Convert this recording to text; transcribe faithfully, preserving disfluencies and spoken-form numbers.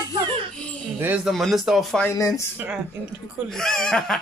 There's the Minister of Finance.